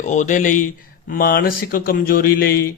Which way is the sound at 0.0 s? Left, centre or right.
Left.